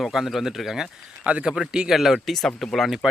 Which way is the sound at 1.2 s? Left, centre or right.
Right.